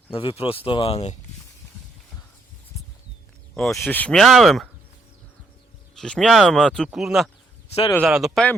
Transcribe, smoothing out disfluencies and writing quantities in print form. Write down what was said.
Na wyprostowanej. O, się śmiałem. Się śmiałem, a tu kurna, serio, zaraz do.